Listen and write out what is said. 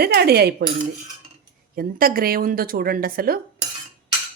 Ready అయిపోయింది. ఎంత grey ఉందో చూడండి అసలు.